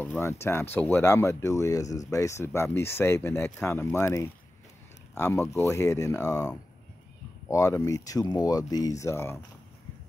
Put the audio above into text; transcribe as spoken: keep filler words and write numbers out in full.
Run time. So what I'm gonna do is, is basically by me saving that kind of money, I'm gonna go ahead and uh, order me two more of these uh,